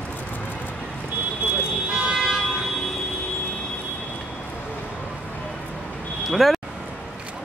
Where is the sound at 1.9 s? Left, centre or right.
Centre.